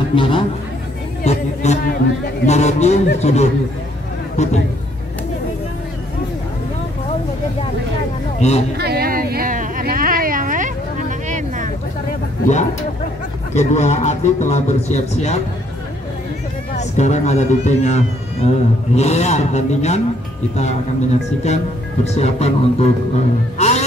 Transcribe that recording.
Merah, dan Maroni sudut putih. Iya. Anak ayam, anak enak. Ya, kedua atlet telah bersiap-siap. Sekarang ada di tengah pertandingan. Kita akan menyaksikan persiapan untuk.